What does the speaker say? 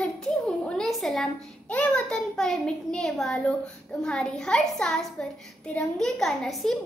करती हूँ उन्हें सलाम। ए वतन पर मिटने वालों, तुम्हारी हर सांस पर तिरंगे का नसीब।